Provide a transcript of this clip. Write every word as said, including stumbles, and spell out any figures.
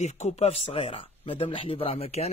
في كوبا صغيرة مادام الحليب راه مكان.